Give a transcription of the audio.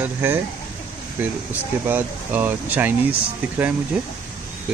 है, फिर उसके बाद चाइनीज़ दिख रहा है मुझे।